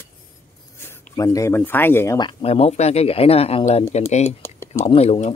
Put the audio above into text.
Mình thì mình phái về các bạn, mai mốt cái rễ nó ăn lên trên cái mỏng này luôn các bạn.